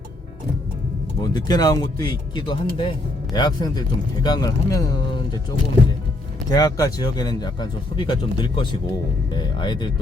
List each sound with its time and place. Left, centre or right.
1.2 s speech: centre
6.5 s speech: centre